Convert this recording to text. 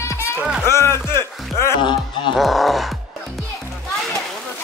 Öldü.